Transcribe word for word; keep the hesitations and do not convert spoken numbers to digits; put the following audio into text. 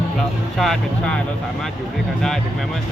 เราชาติเป็นชาติเราสามารถอยู่ด้วยกันได้ถึงแม้ว่า